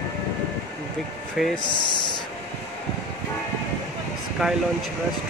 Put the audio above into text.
Big face, sky lounge.